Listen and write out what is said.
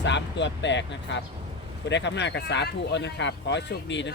3 ตัวแตกนะครับผู้ได้เข้ามากับสาธุเอานะครับ ขอให้โชคดีนะ